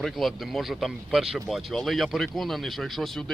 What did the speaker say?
Наприклад, може, там перше бачу, але я переконаний, що якщо сюди.